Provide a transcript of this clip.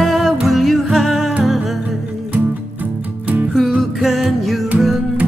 Where will you hide? Who can you run?